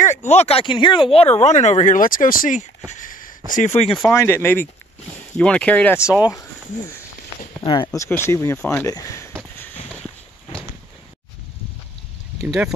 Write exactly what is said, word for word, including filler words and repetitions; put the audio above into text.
Here, look, I can hear the water running over here. Let's go see, see if we can find it. Maybe you want to carry that saw? Mm. All right, let's go see if we can find it. You can definitely.